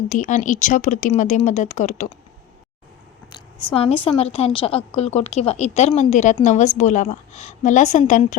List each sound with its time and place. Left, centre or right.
0.1 s a woman's voice: left
3.3 s a woman's voice: left